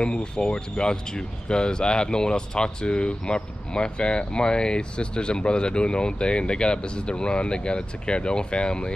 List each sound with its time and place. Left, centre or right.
0.0 s speech: left